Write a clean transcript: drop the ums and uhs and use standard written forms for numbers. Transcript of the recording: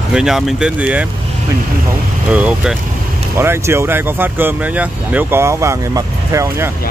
Người nhà mình tên gì em? Huỳnh Thanh Vũ. Ừ, ok. Bọn anh chiều nay có phát cơm đấy nhá. Dạ. Nếu có áo vàng thì mặc theo nhá. Dạ.